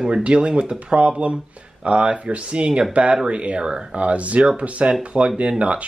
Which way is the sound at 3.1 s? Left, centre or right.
Right.